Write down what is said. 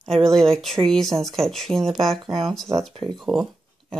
I really like trees, and it's got a tree in the background, so that's pretty cool. And